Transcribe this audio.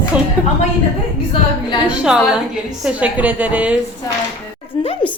Ama yine de güzel bir ilerleme, İnşallah. güzel bir gelişme. Teşekkür ederiz. Rica ederim. Dinler misin?